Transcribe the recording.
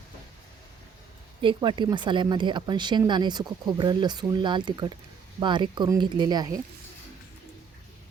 एक वाटी मसाल्यामध्ये आपण शेंगदाणे, सुकं खोबरं, लसूण, लाल तिखट बारीक करून घेतलेले आहे.